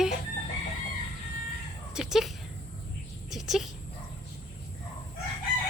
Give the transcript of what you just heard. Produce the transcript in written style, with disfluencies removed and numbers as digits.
Cik cik. Cik cik.